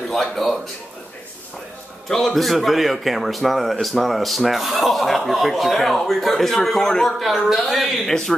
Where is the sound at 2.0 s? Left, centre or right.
Centre.